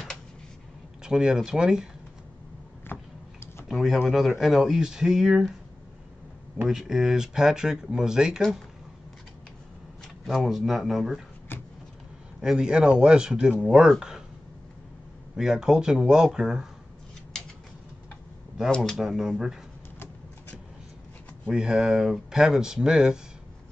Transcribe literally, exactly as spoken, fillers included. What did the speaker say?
twenty out of twenty. And we have another N L East here, which is Patrick Mazeika. That one's not numbered. And the N L West, who did work. We got Colton Welker. That one's not numbered. We have Pavin Smith.